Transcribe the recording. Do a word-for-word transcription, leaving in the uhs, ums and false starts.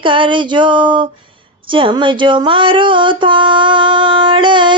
કરજો. જમજો મારો થાળ.